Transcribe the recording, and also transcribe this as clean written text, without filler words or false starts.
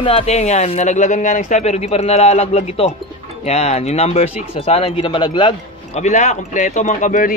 Natin yan, nalaglagan nga ng isda pero di pa rin nalalaglag ito. Yan, yung number 6. So sana hindi na malaglag. Kabila, kompleto mga ka-birdie.